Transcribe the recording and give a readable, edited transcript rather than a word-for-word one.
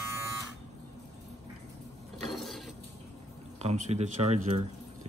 Comes with a charger.